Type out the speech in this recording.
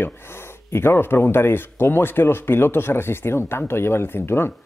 Y claro, os preguntaréis, ¿cómo es que los pilotos se resistieron tanto a llevar el cinturón?